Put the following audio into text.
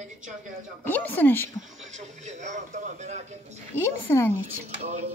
İyi misin aşkım? İyi misin anneciğim?